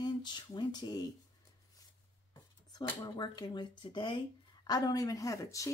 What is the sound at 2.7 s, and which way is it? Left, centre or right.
Speech, left.